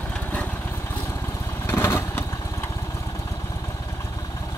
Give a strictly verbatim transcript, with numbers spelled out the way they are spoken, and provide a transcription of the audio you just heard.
(no speech)